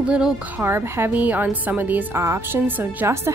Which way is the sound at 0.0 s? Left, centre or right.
Centre.